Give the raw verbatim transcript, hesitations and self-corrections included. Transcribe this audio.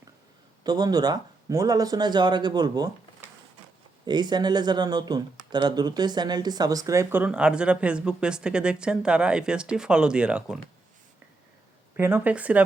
তো বন্ধুরা, মূল আলোচনায় যাওয়ার আগে বলবো, এই চ্যানেলে যারা নতুন তারা দ্রুতই চ্যানেলটি সাবস্ক্রাইব করুন, আর যারা ফেসবুক পেজ থেকে দেখছেন তারা এই পেজটি ফলো দিয়ে রাখুন। ফেনোফেক্স সিরাপ।